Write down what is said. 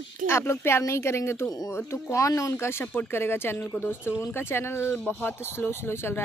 आप लोग प्यार नहीं करेंगे तो कौन उनका सपोर्ट करेगा चैनल को दोस्तों। उनका चैनल बहुत स्लो स्लो चल रहा है।